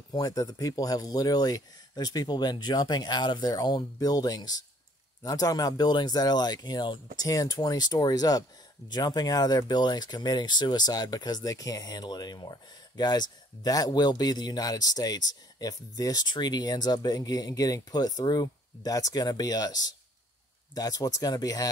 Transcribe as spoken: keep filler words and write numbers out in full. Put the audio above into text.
Point that the people have literally, there's people been jumping out of their own buildings. And I'm talking about buildings that are like, you know, ten, twenty stories up, jumping out of their buildings, committing suicide because they can't handle it anymore. Guys, that will be the United States. If this treaty ends up being, getting put through, that's gonna be us. That's what's gonna be happening.